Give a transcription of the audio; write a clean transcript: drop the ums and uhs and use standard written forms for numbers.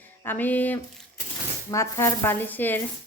আমি মাথার বালিশের।